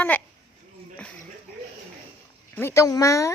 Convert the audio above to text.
แหละ ไม่ต้องมา